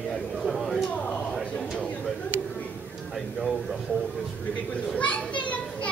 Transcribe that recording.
He had in his mind, I don't know, but I know the whole history of this area.